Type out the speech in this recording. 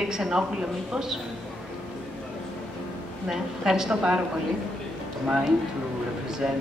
Ξενόπουλο μήπως. Ναι, ευχαριστώ πάρα πολύ. Mine to represent.